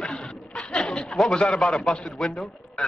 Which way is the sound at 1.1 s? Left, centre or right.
Centre.